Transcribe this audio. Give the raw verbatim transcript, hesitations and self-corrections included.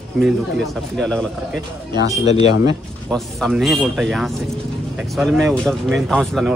मिल लोग के लिए, सबके लिए अलग अलग करके यहाँ से ले लिया हमें। बस सामने ही बोलता है यहाँ से। एक्चुअल में उधर मेन टाउन से लाने।